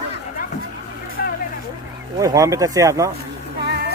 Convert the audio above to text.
โอ้ยหอมเป็นตะแซ่บเนาะ